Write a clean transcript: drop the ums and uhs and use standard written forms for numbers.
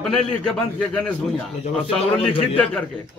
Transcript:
अपने लिख के बंद किए गणेश भुइयां और सगरो लिखित दे करके।